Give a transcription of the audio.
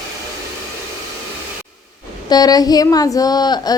तर हे माझं.